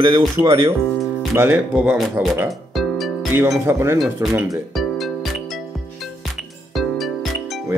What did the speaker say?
De usuario, ¿vale? Pues vamos a borrar y vamos a poner nuestro nombre. Voy